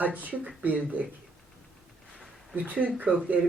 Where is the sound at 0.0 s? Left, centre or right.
Right.